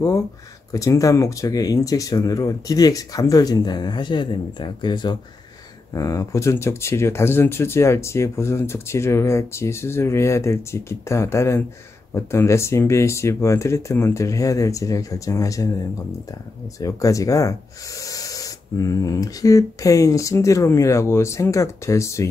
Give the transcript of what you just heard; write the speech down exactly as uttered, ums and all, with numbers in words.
그 진단 목적의 injection으로 DDX 감별 진단을 하셔야 됩니다. 그래서 어, 보존적 치료, 단순 추지할지 보존적 치료를 할지 수술을 해야 될지 기타 다른 어떤 less invasive한 treatment를 해야 될지를 결정하셔야 되는 겁니다. 그래서 여기까지가 음, heel pain syndrome이라고 생각될 수.